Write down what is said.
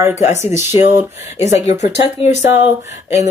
I see the shield. It's like you're protecting yourself, and